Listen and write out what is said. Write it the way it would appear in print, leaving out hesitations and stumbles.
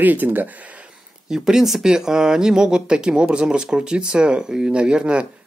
Рейтинга. И, в принципе, они могут таким образом раскрутиться и, наверное,